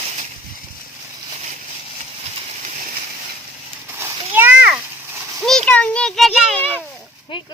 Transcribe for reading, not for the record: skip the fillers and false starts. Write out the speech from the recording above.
นี่ตรงนี้ก็ได้